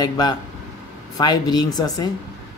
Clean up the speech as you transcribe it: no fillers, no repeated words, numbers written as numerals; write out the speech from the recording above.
দেখবা 5 রিংস আছে।